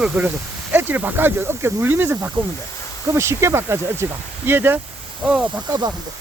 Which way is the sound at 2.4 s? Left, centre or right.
Right.